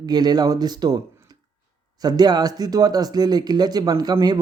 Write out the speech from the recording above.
गेलेला दिसतो. सध्या अस्तित्वात असलेले किल्ल्याचे बांधकाम हे.